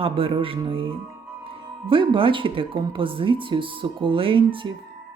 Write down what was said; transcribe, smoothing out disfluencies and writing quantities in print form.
Набережної. Ви бачите композицію з сукулентів.